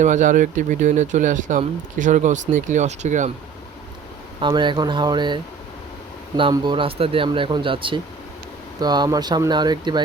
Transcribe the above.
মাঝে আরও একটি ভিডিও নিয়ে চলে আসলাম, কিশোরগঞ্জ নিকলি অষ্টগ্রাম। আমরা এখন হাওড়ে নামবো, রাস্তা দিয়ে আমরা এখন যাচ্ছি। তো আমার সামনে আরও একটি বাইক।